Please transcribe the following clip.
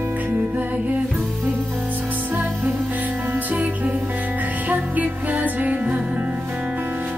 그대의 눈빛, 속삭임, 움직임, 그 향기까지 난.